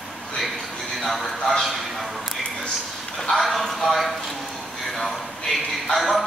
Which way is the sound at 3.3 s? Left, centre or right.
Centre.